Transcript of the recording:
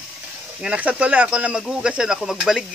Ngan naksadto la ako na maghugas, ano, ako magbaligya.